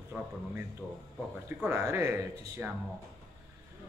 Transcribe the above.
Purtroppo è un momento un po' particolare, ci siamo